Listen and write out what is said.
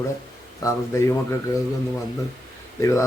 താമസം ദൈവമക്കൾക്ക് ഒന്ന് വന്ന് ദൈവദാ.